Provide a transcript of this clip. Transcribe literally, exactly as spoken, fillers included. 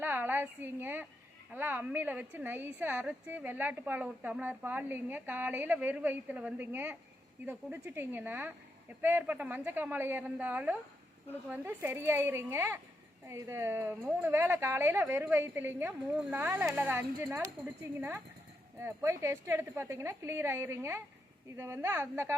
நல்லா அலாசிங்க, நல்லா அம்மியில் வச்சு நைஸாக அரைச்சி வெள்ளாட்டு பால் ஒரு டம்ளர் பால்லிங்க காலையில் வெறும் வயிற்றுல வந்துங்க இதை குடிச்சிட்டிங்கன்னா எப்பேற்பட்ட மஞ்சக்காமாலை இருந்தாலும் உங்களுக்கு வந்து சரியாயிருங்க. இது மூணு வேளை காலையில் வெறும் வயிற்றுலிங்க மூணு நாள் அல்லது அஞ்சு நாள் குடிச்சிங்கன்னா போய் டெஸ்ட் எடுத்து பார்த்தீங்கன்னா கிளியர் ஆயிருங்க. இதை வந்து அந்த கால.